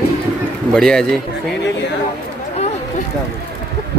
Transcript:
बढ़िया है जी।